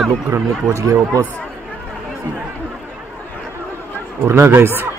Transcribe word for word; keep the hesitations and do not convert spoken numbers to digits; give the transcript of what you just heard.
लोग घर में पहुंच गए वापस। और ना गाइस।